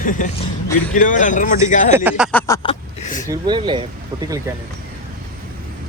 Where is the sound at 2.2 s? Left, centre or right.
Centre.